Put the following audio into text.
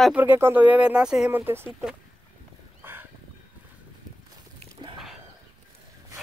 Es porque cuando llueve nace ese montecito.